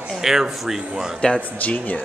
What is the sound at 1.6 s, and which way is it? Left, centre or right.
Speech, left.